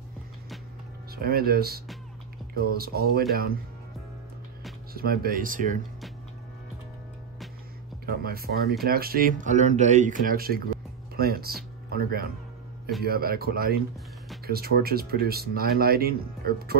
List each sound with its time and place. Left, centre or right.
1.1 s speech: right
4.9 s speech: right
8.0 s speech: right